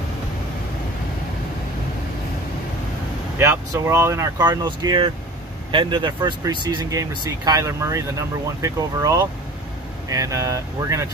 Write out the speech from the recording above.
Yep, so we're all in our Cardinals gear, heading to their first preseason game to see Kyler Murray, the #1 pick overall. And we're going to